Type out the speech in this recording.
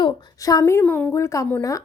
স্বামীর মঙ্গল কামনা।